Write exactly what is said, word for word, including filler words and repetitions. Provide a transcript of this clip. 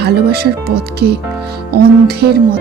ভালোবাসার পথকে অন্ধের মতো।